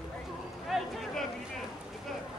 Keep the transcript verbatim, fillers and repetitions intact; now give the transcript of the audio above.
Get back, get back, get back.